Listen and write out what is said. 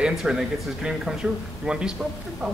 Intern that gets his dream come true. You want to be Spielberg?